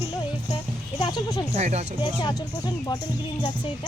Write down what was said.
এটা আঁচল পোষণ। হ্যাঁ, এটা আঁচল। এটা হচ্ছে আঁচল পোষণ, বটল গ্রিন যাচ্ছে এটা।